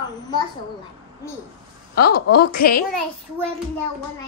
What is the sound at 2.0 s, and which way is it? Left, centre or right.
Speech, left.